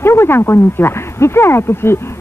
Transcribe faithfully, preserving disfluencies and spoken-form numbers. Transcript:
ようこさん、こんにちは。実は私、